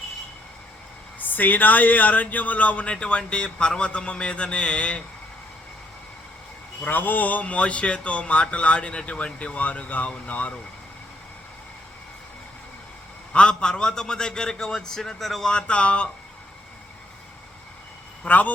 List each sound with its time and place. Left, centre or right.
1.2 s speech: left
6.8 s speech: left
13.3 s a man's voice: centre
15.4 s speech: centre
18.2 s speech: left